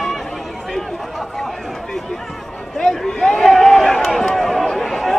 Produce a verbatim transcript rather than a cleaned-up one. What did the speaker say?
Take it. Take it.